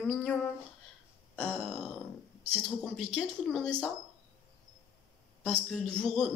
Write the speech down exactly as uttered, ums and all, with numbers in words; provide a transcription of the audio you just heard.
Mignon. Euh, c'est trop compliqué de vous demander ça? Parce que de vous re-